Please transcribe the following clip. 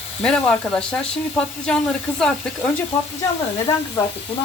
Merhaba arkadaşlar. Şimdi patlıcanları kızarttık. Önce patlıcanları neden kızarttık? Bunu